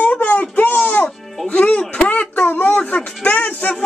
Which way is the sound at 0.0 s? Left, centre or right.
Left.